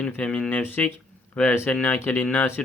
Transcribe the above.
Femin nefsik ve erselnâke linnâsi.